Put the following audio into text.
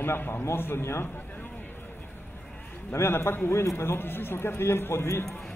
Par Mansonien. La mère n'a pas couru et nous présente ici son quatrième produit.